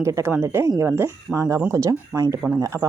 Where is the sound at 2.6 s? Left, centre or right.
Right.